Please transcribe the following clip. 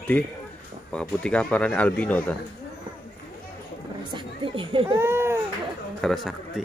Putih, paka putih kaparan albino ta. Kera sakti. Kera sakti.